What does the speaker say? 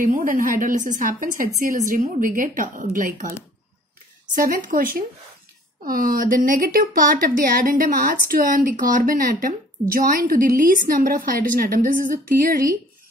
Removed and hydrolysis happens, HCl is removed, we get glycol. Seventh question. The negative part of the addendum adds to the carbon atom joined to the least number of hydrogen atom. This is the theory.